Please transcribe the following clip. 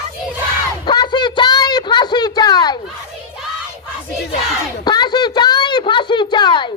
ফাঁসি চাই, ফাঁসি চাই, ফাঁসি চাই, ফাঁসি চাই।